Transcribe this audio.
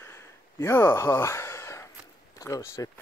Jaha, se olisi sitten.